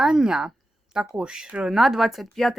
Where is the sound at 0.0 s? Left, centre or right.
Centre.